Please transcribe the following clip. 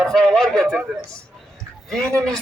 Sefalar getirdiniz. Dinimiz.